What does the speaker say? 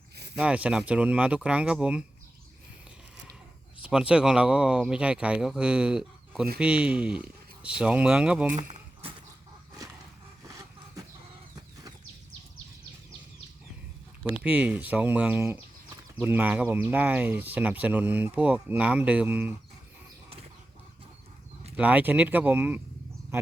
ได้สนับสนุนมาทุกครั้งครับผม สปอนเซอร์ของเราก็ไม่ใช่ใครก็คือคุณพี่ สองเมืองครับผม คุณพี่สองเมือง บุญมาครับผมได้สนับสนุนพวกน้ำดื่ม หลายชนิดครับผม